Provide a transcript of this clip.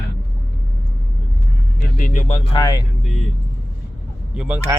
นิตินอยู่เมืองไทย ยังดี อยู่เมืองไทย